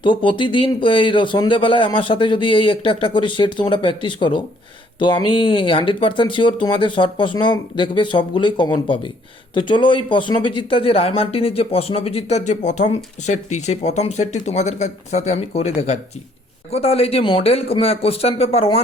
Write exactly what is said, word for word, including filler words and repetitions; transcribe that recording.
তো প্রতিদিন এই সন্ধেবেলায় আমার সাথে যদি এই একটা একটা করে সেট তোমরা প্র্যাকটিস করো, তো আমি hundred percent sure তোমাদের শর্ট প্রশ্ন দেখবে সবগুলোই কমন পাবে। তো চলো, এই প্রশ্ন বিচিত্রা যে রায়মার্টিনের যে প্রশ্ন বিচিত্রার যে প্রথম সেটটি, সেই প্রথম সেটটি তোমাদের সাথে আমি করে দেখাচ্ছি। দেখো তাহলে, এই যে model question paper one.